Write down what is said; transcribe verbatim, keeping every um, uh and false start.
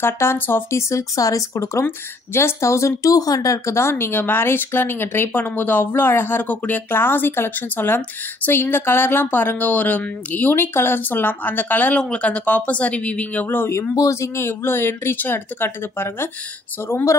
கட்டான் softy silk saris கொடுக்குறோம். Just thousand two ஹண்ட்ரட்க்கு தான். நீங்கள் மேரேஜ்க்கெலாம் நீங்கள் ட்ரை பண்ணும்போது அவ்வளோ அழகாக இருக்கக்கூடிய கிளாஸி கலெக்ஷன் சொல்லலாம். ஸோ இந்த கலர்லாம் பாருங்கள், ஒரு யூனிக் கலர்னு சொல்லலாம். அந்த கலரில் உங்களுக்கு அந்த copper sorry weaving எவ்வளோ எம்போசிங்காக எவ்வளோ என்ரிச்சாக எடுத்து காட்டுது பாருங்கள். ஸோ ரொம்ப.